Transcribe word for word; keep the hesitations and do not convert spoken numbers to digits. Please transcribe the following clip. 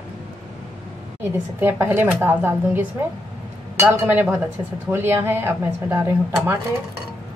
ये देख सकते हैं, पहले मैं दाल डाल दूंगी इसमें। दाल को मैंने बहुत अच्छे से धो लिया है। अब मैं इसमें डाल रही हूँ टमाटर।